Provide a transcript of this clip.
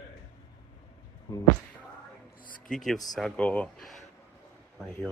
Скільки всякого.